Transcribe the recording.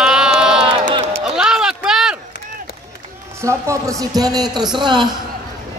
Allahu Akbar. Siapa presidennya terserah.